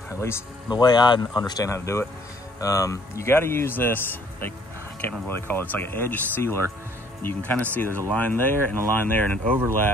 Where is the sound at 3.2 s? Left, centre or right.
Left.